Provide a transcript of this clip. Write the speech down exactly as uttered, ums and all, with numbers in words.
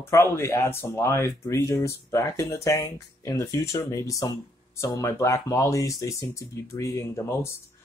Probably add some live breeders back in the tank in the future. Maybe some, some of my black mollies, they seem to be breeding the most.